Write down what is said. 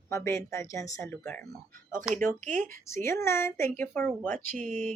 Mabenta dyan sa lugar mo. Okay, dokie? So yun lang. Thank you for watching.